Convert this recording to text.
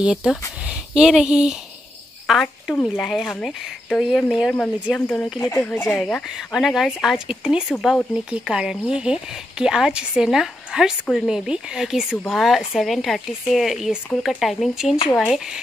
ये तो ये रही 8 तो मिला है हमें, तो ये मैं और मम्मी जी हम दोनों के लिए तो हो जाएगा। और ना गाइस आज इतनी सुबह उठने के कारण ये है कि आज से ना हर स्कूल में भी कि सुबह 7:30 से ये स्कूल का टाइमिंग चेंज हुआ है।